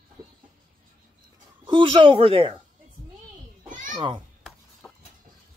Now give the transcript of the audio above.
Who's over there? It's me. Oh.